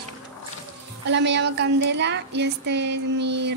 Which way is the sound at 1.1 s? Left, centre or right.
Right.